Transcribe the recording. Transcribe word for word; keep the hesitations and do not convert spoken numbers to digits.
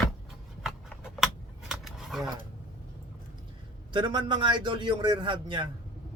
Yan. Ito naman, mga idol, yung rear hub niya.